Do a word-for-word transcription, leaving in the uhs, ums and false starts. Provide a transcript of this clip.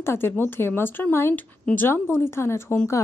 তাদের মধ্যে master mind Jamboni থানার হোমগার্ড।